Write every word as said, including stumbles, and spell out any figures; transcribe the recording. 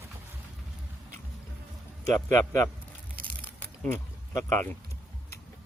แซ่บแซ่บแซ่บ อืมผักกาด